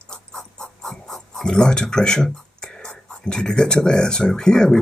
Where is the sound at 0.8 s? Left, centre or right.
Centre.